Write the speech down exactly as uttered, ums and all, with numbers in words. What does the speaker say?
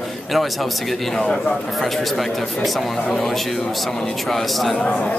It always helps to get, you know, a fresh perspective from someone who knows you, someone you trust, and um,